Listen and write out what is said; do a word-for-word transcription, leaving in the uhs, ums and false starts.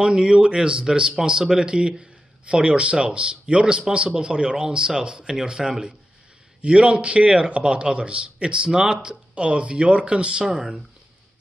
On you is the responsibility for yourselves. You're responsible for your own self and your family. You don't care about others. It's not of your concern.